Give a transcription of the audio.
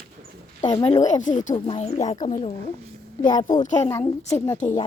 แต่ไม่รู้ FC ถูกไหมยายก็ไม่รู้ ยายพูดแค่นั้น10 นาทียาย